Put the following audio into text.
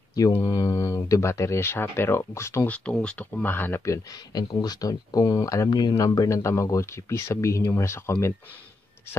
Yung debaterya siya, pero gustong gustong gusto ko mahanap yun. And kung alam niyo yung number ng Tamagotchi, please sabihin niyo muna sa comment.